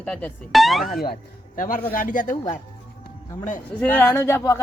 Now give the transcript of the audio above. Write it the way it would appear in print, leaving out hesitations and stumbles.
જશે. સાચી વાત. તમારે તો ગાડી જાતે હું બહાર હમણે. સુશીલ રણુજા.